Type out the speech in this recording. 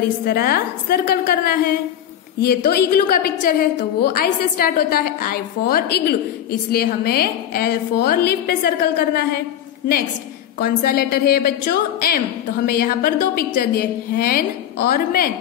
इस तरह सर्कल करना है। ये तो इग्लू का पिक्चर है तो वो आई से स्टार्ट होता है, I for igloo, इसलिए हमें L for leaf पे सर्कल करना है। नेक्स्ट कौन सा लेटर है बच्चों? एम। तो हमें यहाँ पर दो पिक्चर दिए, हैन और मैन।